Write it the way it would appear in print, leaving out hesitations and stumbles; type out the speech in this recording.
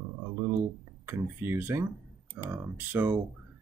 A little confusing. So.